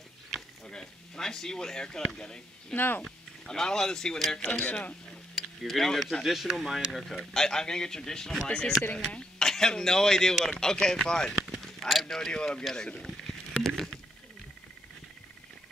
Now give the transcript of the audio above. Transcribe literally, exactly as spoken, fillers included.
Okay. Can I see what haircut I'm getting? No. I'm not allowed to see what haircut I'm getting. Don't show. No, You're getting a traditional Mayan haircut. I, I'm getting a traditional Mayan haircut. Is he sitting there? I have no idea what I'm. Okay, fine. I have no idea what I'm getting. Sit down.